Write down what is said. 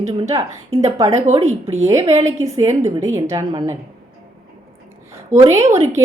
வேண்டுமென்றால் இந்த படகோடு இப்படியே வேலைக்கு சேர்ந்து விடு என்றான் மன்னன். ஒரே ஒரு